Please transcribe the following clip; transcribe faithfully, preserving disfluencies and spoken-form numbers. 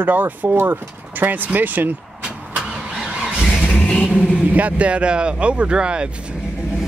R four transmission. You got that uh, overdrive.